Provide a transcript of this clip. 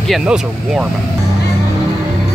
Again, those are warm.